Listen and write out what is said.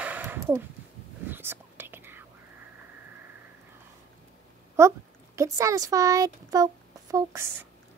Oh, it's gonna take an hour. Oh, get satisfied, folks.